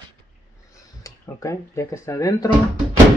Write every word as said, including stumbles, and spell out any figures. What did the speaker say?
Ok, ya que está adentro.